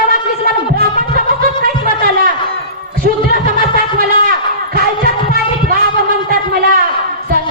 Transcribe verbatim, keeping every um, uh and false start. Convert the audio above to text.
वाटलीस म्हणून ब्राह्मण समजतोस काय स्वतःला? शूद्र समजतात मला, खालच्याच पायरीत व्हावं म्हणतात मला.